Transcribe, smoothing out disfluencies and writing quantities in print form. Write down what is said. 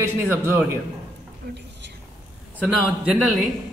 Is observed here. So now generally